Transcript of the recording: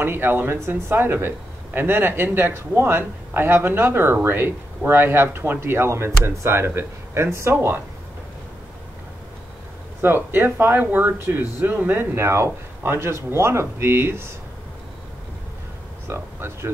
Elements inside of it. And then at index 1, I have another array where I have 20 elements inside of it, and so on. So if I were to zoom in now on just one of these, so let's just